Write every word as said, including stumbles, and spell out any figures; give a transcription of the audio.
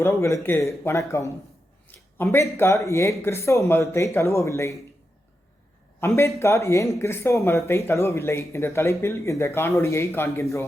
உறவுகளுக்கு வணக்கம். அம்பேத்கர் ஏன் கிறிஸ்தவ மதத்தை தழுவவில்லை? அம்பேத்கர் ஏன் கிறிஸ்தவ மதத்தை தழுவவில்லை என்ற தலைப்பில் இந்த காணொளியை காண்கின்றோம்.